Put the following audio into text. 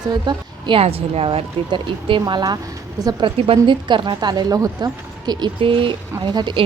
होतं या झुल्यावरती. तर इथे मला जसं प्रतिबंधित करण्यात आलेलं होतं की इथे माझ्यासाठी.